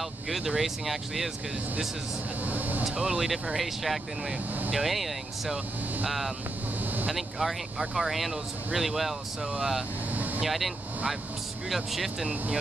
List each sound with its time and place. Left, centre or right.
0.3 s speech: centre
2.4 s speech: right
3.0 s speech: centre
10.1 s vehicle: right
10.4 s speech: centre
11.7 s speech: centre